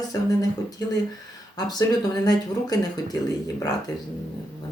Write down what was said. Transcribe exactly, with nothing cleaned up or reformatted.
Вони не хотіли, абсолютно, вони навіть в руки не хотіли її брати.